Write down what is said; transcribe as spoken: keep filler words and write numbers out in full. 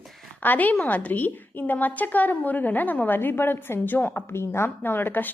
அதே மாதிரி இந்த மச்சக்கார முருகனை நம்ம வழிபாடு செஞ்சோம் அப்படின்னா நம்மளோட கஷ்டம்.